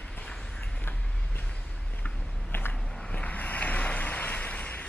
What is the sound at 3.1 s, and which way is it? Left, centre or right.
Vehicle, left.